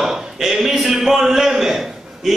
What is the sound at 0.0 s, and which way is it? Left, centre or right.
A man's voice, centre.